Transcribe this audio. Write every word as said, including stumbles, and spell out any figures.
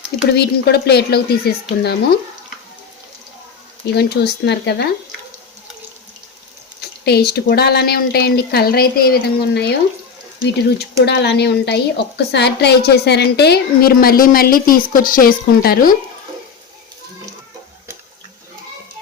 ఇప్పుడు వీటిని కూడా ప్లేట్లోకి తీసేసుకుందాము. ఇగోని చూస్తున్నారు కదా, టేస్ట్ కూడా అలానే ఉంటాయండి. కలర్ అయితే ఏ విధంగా ఉన్నాయో వీటి రుచి కూడా అలానే ఉంటాయి. ఒక్కసారి ట్రై చేశారంటే మీరు మళ్ళీ మళ్ళీ తీసుకొచ్చి చేసుకుంటారు.